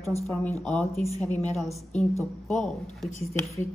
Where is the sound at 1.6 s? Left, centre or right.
Centre.